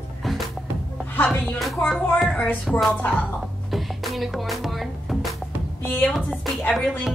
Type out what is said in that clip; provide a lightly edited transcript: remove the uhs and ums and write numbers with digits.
Have a unicorn horn or a squirrel tail? Unicorn horn. Be able to speak every